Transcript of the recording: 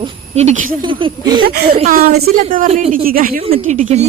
ഇടുക്കി ആവശ്യമില്ലാത്ത പറഞ്ഞ ഇടുക്കിക്കാരും വന്നിട്ട് ഇടിക്കുന്നു.